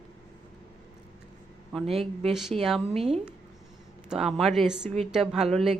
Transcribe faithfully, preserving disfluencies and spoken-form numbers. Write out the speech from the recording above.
অনেক বেশি আমি। তো আমার রেসিপিটা ভালো লেগে।